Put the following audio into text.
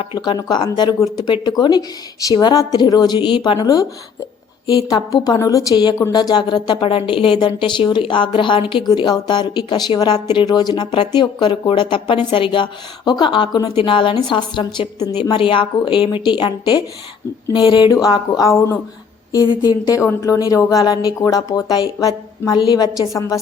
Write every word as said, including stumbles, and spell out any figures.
కనుక అందరూ గుర్తుపెట్టుకొని శివరాత్రి రోజు ఈ పనులు ఈ తప్పు పనులు చేయకుండా జాగ్రత్త పడండి. లేదంటే శివుడి ఆగ్రహానికి గురి అవుతారు. ఇక శివరాత్రి రోజున ప్రతి ఒక్కరు కూడా తప్పనిసరిగా ఒక ఆకును తినాలని శాస్త్రం చెప్తుంది. మరి ఆకు ఏమిటి అంటే నేరేడు ఆకు. అవును, ఇది తింటే ఒంట్లోని రోగాలన్నీ కూడా పోతాయి. మళ్ళీ వచ్చే సంవత్సరం.